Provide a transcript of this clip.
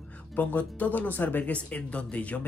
Pongo todos los albergues en donde yo me